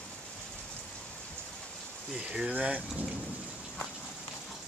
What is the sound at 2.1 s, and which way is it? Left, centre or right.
Speech, centre.